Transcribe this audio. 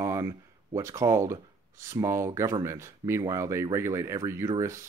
On what's called small government. Meanwhile, they regulate every uterus.